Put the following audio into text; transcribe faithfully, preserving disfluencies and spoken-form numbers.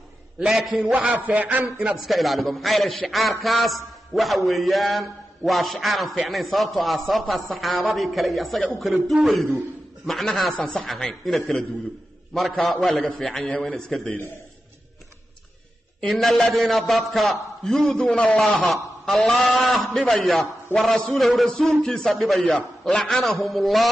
Laakiin waxaa fiican inaad iska ilaalido, maxaa yeelay shicaarkaas waxa weeyaan waa shicaar aan fiicnayn, sababtoo ah sababtaas saxaabadii kale iyo asaga u kala duwaydo macnahaasaan sax ahayn inaad kala duwdo. Marka waa laga fiican yahay, waa inaad iska daydo. Ina aladiina dadka yuuduuna allaaha, allaah dhibaya, wa rasuulahu rasuulkiisa dhibaya, lacanahum.